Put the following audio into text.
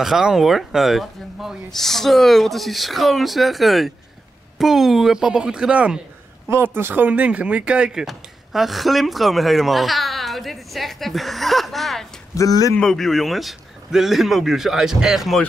Daar gaan we hoor. Hey. Wat een mooie Zo, wat is die schoon zeg hé. Poeh, heb papa goed gedaan. Wat een schoon ding, moet je kijken. Hij glimt gewoon weer helemaal. Nou, dit is echt even de moeite waard. De Linmobiel, jongens. De Linmobiel. Zo, hij is echt mooi.